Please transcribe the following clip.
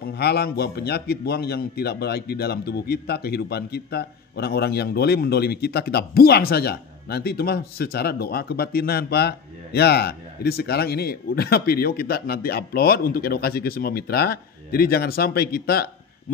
Penghalang, buang penyakit, buang yang tidak baik di dalam tubuh kita, kehidupan kita, orang-orang yang dolim mendolimi kita, kita buang saja. Nanti itu mah secara doa kebatinan, Pak. Ya, jadi sekarang ini udah video kita nanti upload untuk edukasi ke semua mitra. Jadi jangan sampai kita.